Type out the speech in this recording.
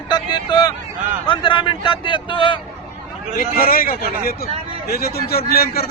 मिनिटात देतो, 15 मिनिटात देतो. हे खरं आहे का? पण हे जे तुमच्यावर ब्लेम करतात.